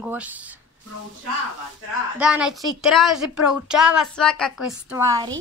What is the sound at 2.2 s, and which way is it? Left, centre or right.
A woman's voice, centre.